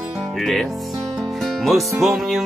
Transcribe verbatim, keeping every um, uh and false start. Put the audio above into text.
лет мы вспомним.